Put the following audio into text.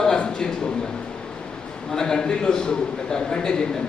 అవకాశం చేతిలో ఉంది. మన కంట్రీలో ఇప్పుడు పెద్ద అడ్వాంటేజ్ ఏంటంటే.